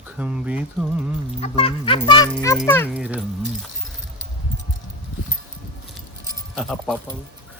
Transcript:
വിതുമ്പും നേരം. അപ്പാപ്പ.